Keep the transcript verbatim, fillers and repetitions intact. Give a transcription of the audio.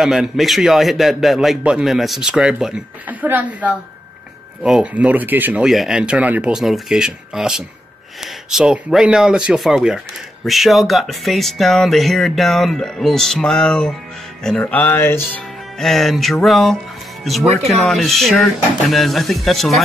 Man, make sure y'all hit that, that like button and that subscribe button. And put on the bell. Oh, notification. Oh, yeah, and turn on your post notification. Awesome. So right now, let's see how far we are. Rochelle got the face down, the hair down, the little smile, and her eyes. And Jarrell is working, working on, on his shirt. shirt. And as I think that's a line.